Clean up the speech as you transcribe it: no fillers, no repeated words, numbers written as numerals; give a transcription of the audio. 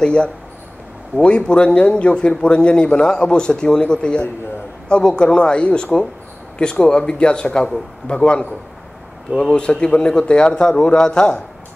तैयार। वही पुरंजन जो फिर पुरंजन ही बना, अब वो सती होने को तैयार। अब वो करुणा आई उसको, किसको? अभिज्ञात सखा को, भगवान को। तो अब वो सती बनने को तैयार था, रो रहा था।